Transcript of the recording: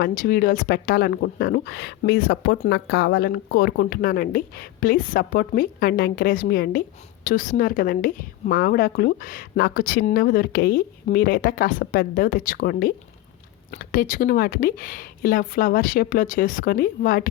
మంచి వీడియోస్ పెట్టాలనుకుంటున్నాను. మీ సపోర్ట్ నాకు కావాలని కోరుకుంటున్నానండి. Please support me and encourage me అండి. చూస్తున్నారు కదండి, మామిడాకులు నాకు చిన్నవి దొరికాయి. మీరైతే కాస్త పెద్దవి తెచ్చుకోండి. తెచ్చుకున్న వాటిని ఇలా ఫ్లవర్ షేప్లో చేసుకొని వాటి.